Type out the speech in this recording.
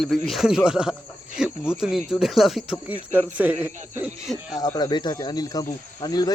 બિરયાની વાળા ભૂતની ચુડેલ આવી તો કિસ કરશે. આ આપણા બેઠા છે અનિલ ખાંભુ. અનિલભાઈ.